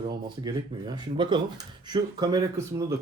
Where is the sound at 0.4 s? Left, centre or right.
Centre.